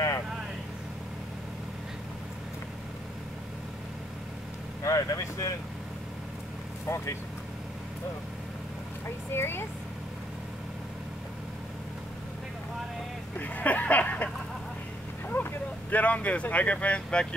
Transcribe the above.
Down. All right, let me sit it. Come on, Casey. Uh-oh. Are you serious? Take a lot of ass. Get on this. I get back here.